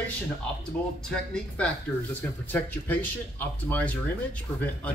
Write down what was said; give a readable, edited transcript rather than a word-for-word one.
Optimal technique factors that's going to protect your patient, optimize your image, prevent